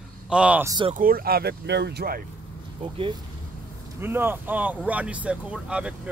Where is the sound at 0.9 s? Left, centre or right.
Right.